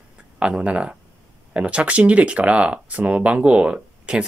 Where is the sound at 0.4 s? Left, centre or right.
Right.